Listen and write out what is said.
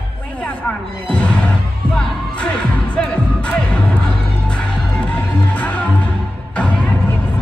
Wake up, Andrea. 5, 6, 7, 8. Come on. That is